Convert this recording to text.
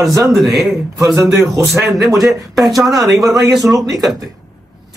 फर्जंद हुसैन ने मुझे पहचाना नहीं, वरना ये सुलूक नहीं करते।